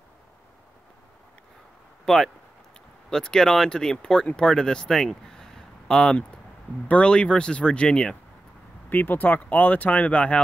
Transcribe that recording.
But let's get on to the important part of this thing. Burley versus Virginia. People talk all the time about how